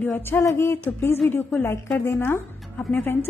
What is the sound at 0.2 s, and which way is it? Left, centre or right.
A woman's voice, left.